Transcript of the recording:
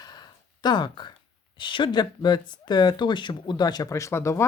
Так, що для того, щоб удача прийшла до вас?